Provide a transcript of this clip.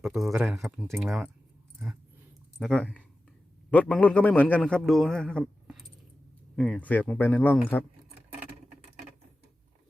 ประตูก็ได้นะครับ จริงๆแล้วอะนะ แล้วก็ รถบางรุ่นก็ไม่เหมือนกันนะครับ ดูนะครับ นี่เสียบลงไปในร่องครับ